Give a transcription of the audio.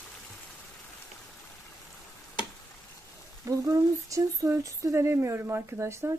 Bulgurumuz için su ölçüsü veremiyorum arkadaşlar.